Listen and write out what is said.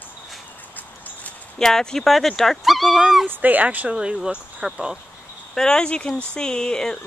Yeah, if you buy the dark purple ones, they actually look purple. But as you can see, it